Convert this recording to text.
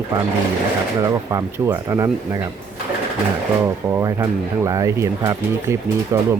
ความดีนะครับ แล้วก็ความชั่วเท่านั้นนะครับ นะก็ขอให้ท่านทั้งหลายที่เห็นภาพนี้คลิปนี้ก็ร่วม